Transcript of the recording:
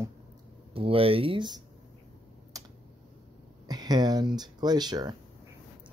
Blaze and Glacier.